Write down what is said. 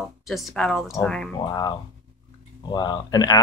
Just about all the time. Oh, wow. Wow. And